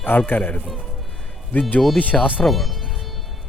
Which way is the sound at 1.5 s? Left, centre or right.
Left.